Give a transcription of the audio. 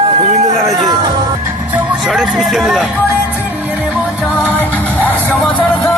গোবিন্দ দাঁড়াইছে, সাড়ে পুষ্পেন্দুদা।